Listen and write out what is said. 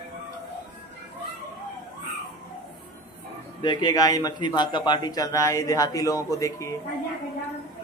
देखिएगा ये मछली भात का पार्टी चल रहा है, ये देहाती लोगों को देखिए।